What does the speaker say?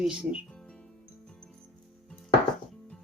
Звісно ж.